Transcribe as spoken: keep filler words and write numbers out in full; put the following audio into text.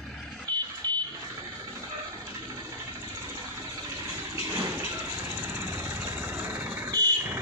(no speech)